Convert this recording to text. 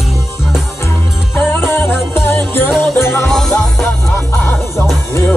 And I thank you, girl, I got my eyes on you.